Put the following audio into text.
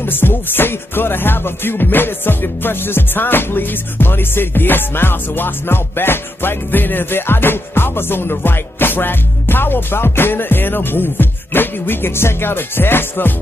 Is Smooth C. Could I have a few minutes of your precious time, please? Honey said, yeah, smile, so I smiled back. Right then and there, I knew I was on the right track. How about dinner and a movie? Maybe we can check out a jazz club.